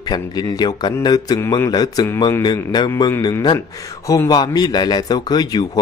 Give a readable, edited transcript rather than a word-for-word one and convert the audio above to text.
ၽႅၼ်ႇလိၼ်လဵဝ်ၵၼ် ၼႂ်းၸိုင်ႈမိူင်းလႂ်ၸိုင်ႈမိူင်းၼိုင်ႈ ၼႂ်းမိူင်းၼိုင်ႈၼၼ်ႉ ႁူမ်ႈဝႃႈမီးလၢႆလၢႆၸၢဝ်းၶိူဝ်းယူႇႁူမ်ႈ